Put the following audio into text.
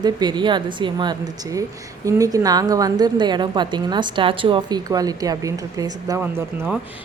பெரிய அதிசயமாக இருந்துச்சு. இன்றைக்கி நாங்கள் வந்திருந்த இடம் பார்த்திங்கன்னா statue of equality அப்படின்ற பிளேஸுக்கு தான் வந்திருந்தோம்.